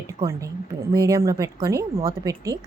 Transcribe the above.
పెట్టుకోండి. మీడియంలో పెట్టుకొని మూత పెట్టి.